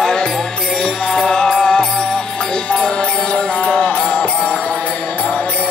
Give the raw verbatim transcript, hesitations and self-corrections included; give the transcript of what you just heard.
Krishna, Krishna Krishna, Hare Hare.